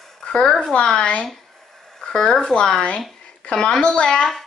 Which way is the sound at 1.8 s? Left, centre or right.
Centre.